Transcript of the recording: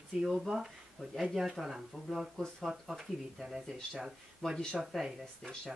Hogy egyáltalán foglalkozhat a kivitelezéssel, vagyis a fejlesztéssel.